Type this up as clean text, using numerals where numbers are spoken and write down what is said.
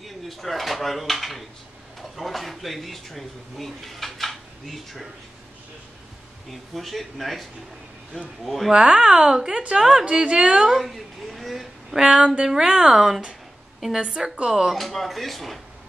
Getting distracted by those trains. I want you to play these trains with me. These trains. Can you push it nicely? Good boy. Wow, good job, Juju. Oh, you did it. Round and round in a circle. What about this one?